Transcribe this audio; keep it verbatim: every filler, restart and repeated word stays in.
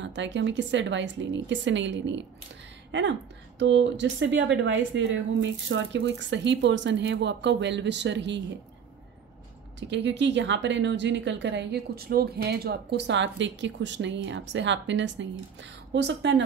आता है कि हमें किससे एडवाइस लेनी है, किससे नहीं लेनी है, है ना। तो जिससे भी आप एडवाइस ले रहे हो, मेक श्योर कि वो एक सही पर्सन है, वो आपका वेल विशर ही है, ठीक है। क्योंकि यहाँ पर एनर्जी निकल कर आई है, कुछ लोग हैं जो आपको साथ देख के खुश नहीं है, आपसे हैप्पीनेस नहीं है। हो सकता है।